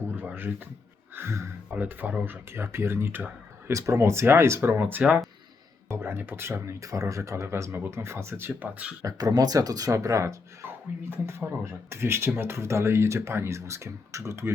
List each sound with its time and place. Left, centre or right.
0.2 s a sound: right
1.1 s speech: right
1.7 s speech: right
3.7 s speech: right
5.9 s speech: right
9.0 s speech: right
11.3 s speech: right